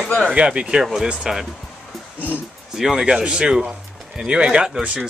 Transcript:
You got to be careful this time. You only got a shoe, and you ain't got no shoes.